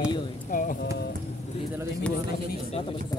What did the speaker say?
Oo. Hindi talaga siya.